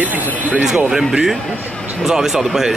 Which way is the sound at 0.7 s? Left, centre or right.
Centre.